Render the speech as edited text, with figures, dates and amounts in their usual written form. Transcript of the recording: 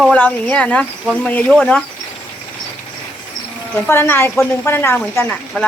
เราอย่างเงี้ยนะคนมีอายุเนาะ เหมือนป้านาคนหนึ่งป้านาเหมือนกันอะเวลา